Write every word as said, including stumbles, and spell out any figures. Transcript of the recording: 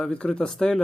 Відкрита стеля.